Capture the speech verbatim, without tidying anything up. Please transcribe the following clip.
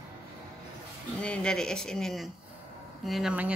Ini dari es ini nih. Ini namanya.